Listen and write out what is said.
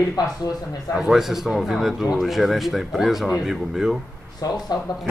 Ele passou essa mensagem. A voz que vocês estão ouvindo é do gerente da empresa, um amigo meu. Só o salto da.